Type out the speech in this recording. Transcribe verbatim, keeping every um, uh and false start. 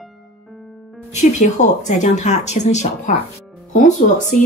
去皮后再将它切成小块。红薯是一。